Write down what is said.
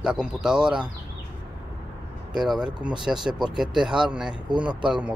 La computadora. Pero a ver cómo se hace, porque este harness, uno es para el motor.